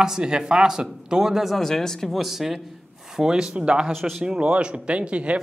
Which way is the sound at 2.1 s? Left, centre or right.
Centre.